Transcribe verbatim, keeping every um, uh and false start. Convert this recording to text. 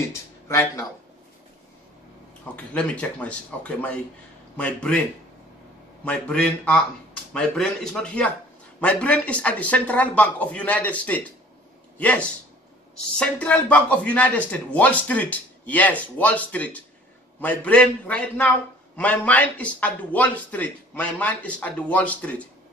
Right now. Okay, let me check my okay my my brain. My brain uh my brain is not here. My brain is at the Central Bank of United States. Yes. Central Bank of United States, Wall Street. Yes, Wall Street. My brain right now, my mind is at the Wall Street. My mind is at the Wall Street.